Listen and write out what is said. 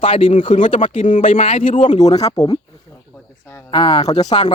ใต้ดินคืนเขาจะมากินใบไม้ที่ร่วงอยู่นะครับผม เขาจะสร้าง เขาจะสร้าง